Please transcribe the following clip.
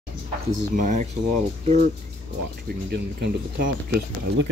This is my axolotl Dirk. Watch, we can get him to come to the top just by looking.